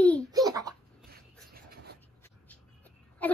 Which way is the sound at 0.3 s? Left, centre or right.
Centre.